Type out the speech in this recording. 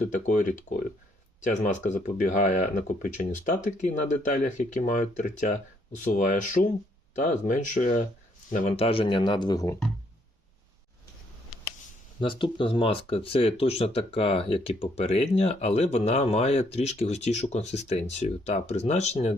Такою рідкою. Ця змазка запобігає накопиченню статики на деталях, які мають тертя, усуває шум та зменшує навантаження на двигун. Наступна змазка — це точно така, як і попередня, але вона має трішки густішу консистенцію та призначення.